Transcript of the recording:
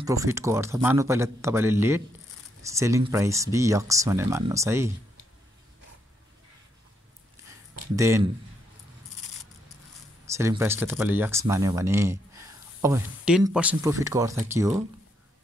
प्रोफिटको अर्थ मान्नु पहिला तपाईँले let selling price be X भनेर मान्नुहोस् है। Then selling प्राइसलाई तपाईँले यक्स मान्यो भने अब 10% प्रोफिटको अर्थ के हो?